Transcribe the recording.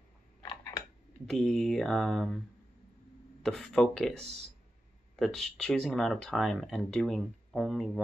The focus, the choosing amount of time and doing only